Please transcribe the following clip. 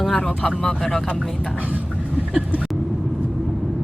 영화로 밥 먹으러 갑니다.